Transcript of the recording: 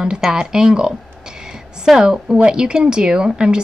that angle. So what you can do, I'm just